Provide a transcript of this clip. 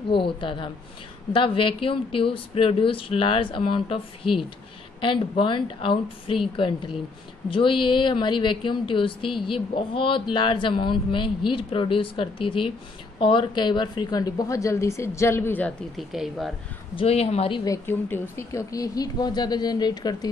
वो होता था। The vacuum tubes produced large amount of heat and burnt out frequently. जो ये हमारी वैक्यूम ट्यूब्स थी ये बहुत लार्ज अमाउंट में हीट प्रोड्यूस करती थी और कई बार फ्रीक्वेंटली बहुत जल्दी से जल भी जाती थी कई बार, जो ये हमारी वैक्यूम ट्यूब्स थी, क्योंकि ये हीट बहुत ज़्यादा जनरेट करती।